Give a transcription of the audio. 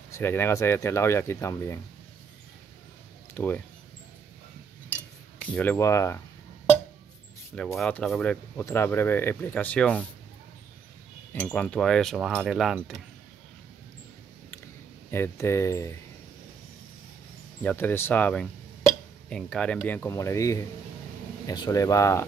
Se le tiene que hacer de este lado y aquí también. Tú ves. Yo le voy a dar otra breve explicación en cuanto a eso más adelante. Ya ustedes saben, encaren bien como le dije. Eso le va